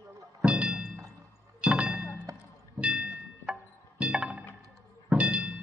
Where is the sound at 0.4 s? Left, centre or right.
Centre.